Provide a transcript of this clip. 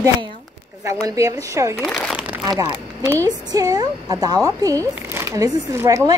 Down, because I wouldn't be able to show you. I got these two, $1 a piece. And this is the regular.